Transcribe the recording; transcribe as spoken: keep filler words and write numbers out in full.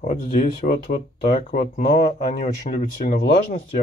Вот здесь вот, вот так вот. Но они очень любят сильно влажность. Я